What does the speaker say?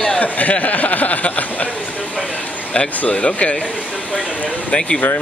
Excellent. Okay. Thank you very